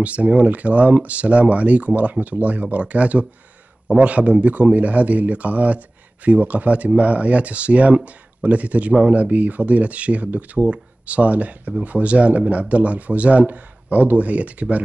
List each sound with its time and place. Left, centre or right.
0.0 s speech: right
2.1 s speech: right